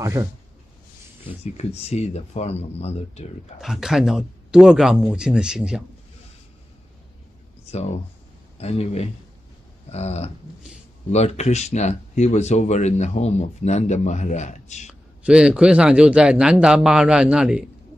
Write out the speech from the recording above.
事儿？ Because he could see the form of Mother Durga. 他看到多嘎母亲的形象。 So, anyway, Lord Krishna, he was over in the home of Nanda Maharaj. 所以奎萨就在南达马拉那里。